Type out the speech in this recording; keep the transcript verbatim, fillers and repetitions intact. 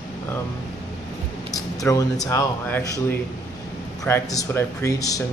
um, throw in the towel. I actually practiced what I preached and.